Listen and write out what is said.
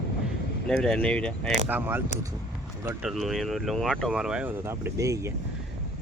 નેવર્યા નેવર્યા અહીંયા કામ હાલતું હતું ગટરનું એનું, એટલે હું આટો મારવા આવ્યો હતો તો આપણે બે ગયા.